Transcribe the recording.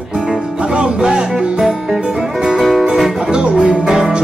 I'm going back. I'm going back.